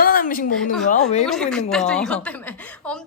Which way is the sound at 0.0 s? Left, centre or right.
Left.